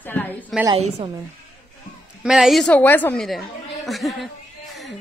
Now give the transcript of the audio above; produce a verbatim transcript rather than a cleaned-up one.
Se la hizo. Me la hizo, mire. Me la hizo hueso, mire.